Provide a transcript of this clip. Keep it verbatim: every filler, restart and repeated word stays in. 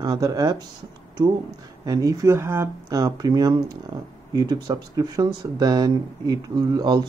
Other apps too. And if you have uh, premium uh, YouTube subscriptions, then it will also.